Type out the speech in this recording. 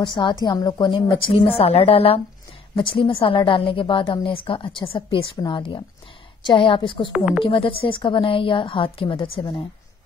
और साथ ही हम लोगों ने मछली मसाला डाला। मछली मसाला डालने के बाद हमने इसका अच्छा सा पेस्ट बना लिया। चाहे आप इसको स्पून की मदद से इसका बनाएं या हाथ की मदद से बनाएं।